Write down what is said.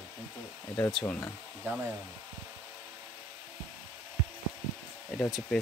এটা হচ্ছে ওড়না, জানাই। এটা হচ্ছে।